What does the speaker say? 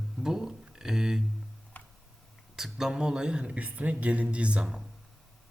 Bu tıklanma olayı hani üstüne gelindiği zaman.